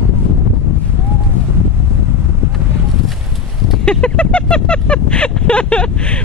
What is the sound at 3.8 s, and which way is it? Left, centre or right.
Speech, centre.